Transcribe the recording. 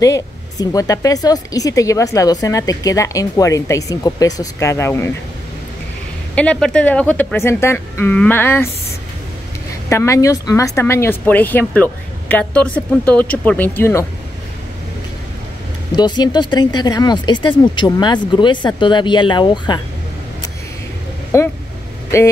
De 50 pesos y si te llevas la docena te queda en 45 pesos cada una. En la parte de abajo te presentan más tamaños, más tamaños. Por ejemplo, 14.8 por 21. 230 gramos. Esta es mucho más gruesa todavía la hoja. Un